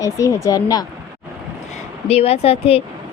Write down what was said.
80,000ના દેવા સાથે.